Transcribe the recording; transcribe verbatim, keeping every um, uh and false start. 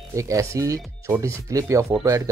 एक ऐसी छोटी सी क्लिप या फोटो ऐड।